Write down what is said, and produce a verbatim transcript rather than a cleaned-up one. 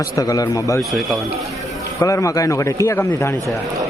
મસ્ત કલરમાં બાવીસો એકાવન. કલરમાં કાંઈ નો ઘટે. કયા ગામની ધાણી છે આ?